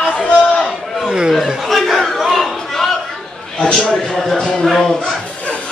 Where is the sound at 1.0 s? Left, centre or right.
Centre.